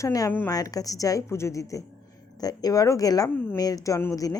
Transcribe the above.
আমি মায়ের কাছে যাই পুজো দিতে। তা এবারও গেলাম মেয়ের জন্মদিনে।